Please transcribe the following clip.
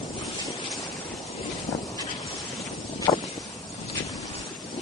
(no speech)